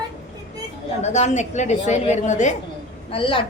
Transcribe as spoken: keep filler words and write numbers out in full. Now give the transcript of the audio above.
കണ്ടോ, അതാണ് നെക്കിലെ ഡിസൈൻ വരുന്നത്. നല്ല.